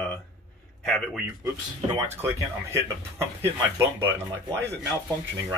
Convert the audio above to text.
Have it where you, oops, you know why it's clicking? I'm hitting my bump button. I'm like, why is it malfunctioning right